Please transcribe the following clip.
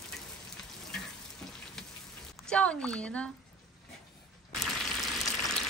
叫你呢。